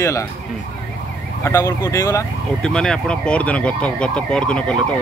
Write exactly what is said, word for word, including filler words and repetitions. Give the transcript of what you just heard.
ହେଲା ଆଠଟା ବେଳକୁ ଉଠିଗଲା। ଓଟି ମାନେ ଆପଣ ପରଦିନ, ଗତ ଗତ ପରଦିନ କଲେ ତ?